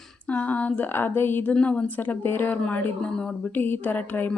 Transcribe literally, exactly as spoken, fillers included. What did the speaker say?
ಅದು ಅದೇ ಇದನ್ನು ಒಂದು ಸಲ ಬೇರೆಯವ್ರು ಮಾಡಿದ್ದನ್ನ ನೋಡಿಬಿಟ್ಟು ಈ ಥರ ಟ್ರೈ.